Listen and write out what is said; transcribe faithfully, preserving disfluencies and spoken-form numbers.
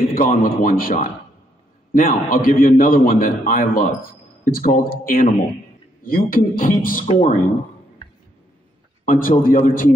They've gone with one shot. Now, I'll give you another one that I love. It's called Animal. You can keep scoring until the other team.